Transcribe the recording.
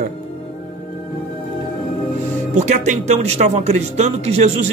Porque até então eles estavam acreditando que Jesus